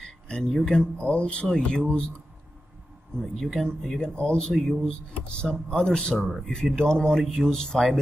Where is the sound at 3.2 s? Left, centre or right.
Centre.